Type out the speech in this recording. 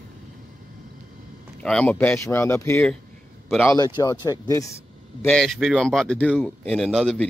All right, I'm gonna bash around up here, but I'll let y'all check this bash video I'm about to do in another video.